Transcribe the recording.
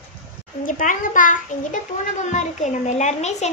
இங்கே பாருங்கப்பா, என்கிட்ட பூனை பொம்மை இருக்கு. நம்ம எல்லாருமே சேர்ந்து.